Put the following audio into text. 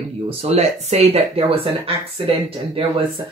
You. So let's say that there was an accident and there was